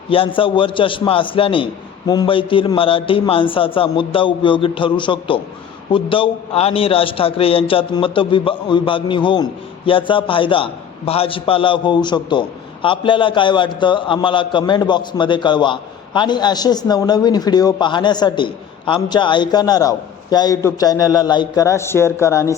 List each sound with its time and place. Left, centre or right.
0.1 s a man's voice: left